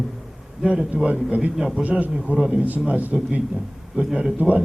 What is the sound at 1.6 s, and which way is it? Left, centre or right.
Speech, centre.